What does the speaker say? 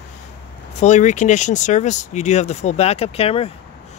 Fully reconditioned service. You do have the full backup camera.